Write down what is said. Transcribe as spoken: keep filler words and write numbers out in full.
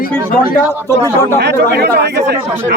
চব্বিশ ঘন্টা চব্বিশ ঘন্টা।